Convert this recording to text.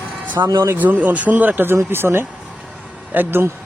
সামনে অনেক জমি, অনেক সুন্দর একটা জমি পিছনে একদম।